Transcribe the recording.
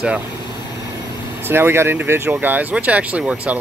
So now we got individual guys, which actually works out a